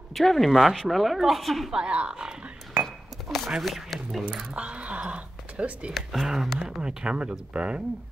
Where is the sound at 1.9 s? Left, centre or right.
Centre.